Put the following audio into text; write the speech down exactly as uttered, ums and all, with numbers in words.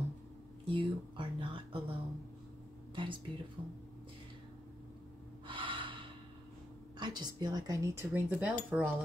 You are not alone. That is beautiful. I just feel like I need to ring the bell for all of